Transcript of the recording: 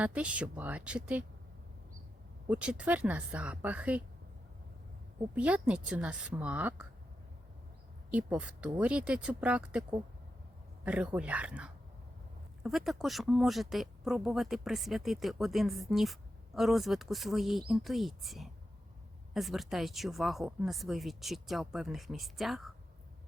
На те, що бачите, у четвер на запахи, у п'ятницю на смак, і повторюйте цю практику регулярно. Ви також можете пробувати присвятити один з днів розвитку своєї інтуїції, звертаючи увагу на свої відчуття у певних місцях.